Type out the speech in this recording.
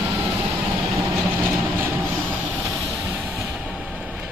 (no speech)